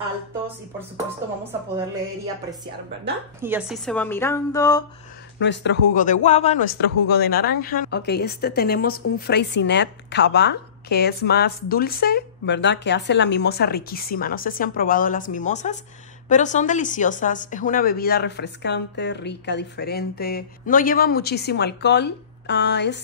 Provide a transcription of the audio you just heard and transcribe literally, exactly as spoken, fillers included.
Altos y por supuesto vamos a poder leer y apreciar, ¿verdad? Y así se va mirando nuestro jugo de guava, nuestro jugo de naranja. Ok, este tenemos un Freixenet Cava, que es más dulce, ¿verdad? Que hace la mimosa riquísima. No sé si han probado las mimosas, pero son deliciosas. Es una bebida refrescante, rica, diferente. No lleva muchísimo alcohol. Uh, es